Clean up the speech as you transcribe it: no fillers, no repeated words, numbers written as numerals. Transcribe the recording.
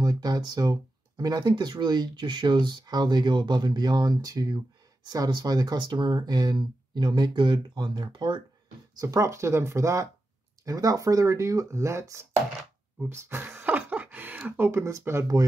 Like that. So, I mean, I think this really just shows how they go above and beyond to satisfy the customer and, you know, make good on their part. So props to them for that. And without further ado, let's, oops, open this bad boy.